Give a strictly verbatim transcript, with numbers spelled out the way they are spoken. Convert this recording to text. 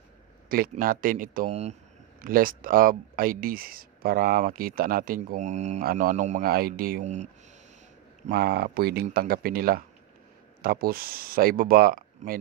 Click natin itong list of I Ds para makita natin kung ano-anong mga I D yung ma pwedeng tanggapin nila. Tapos sa ibaba may